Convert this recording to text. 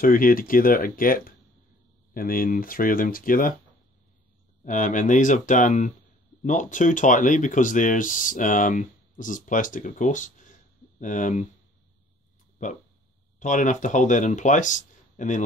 Two here together, a gap, and then three of them together. And these I've done not too tightly because there's, this is plastic of course, but tight enough to hold that in place, and then